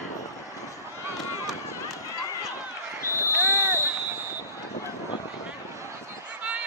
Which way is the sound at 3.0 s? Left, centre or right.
Left.